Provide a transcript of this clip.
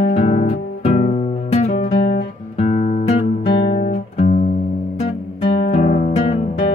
(no speech)